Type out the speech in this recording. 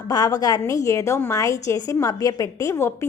బావగారిని ఏదో మాయ చేసి మభ్యపెట్టి.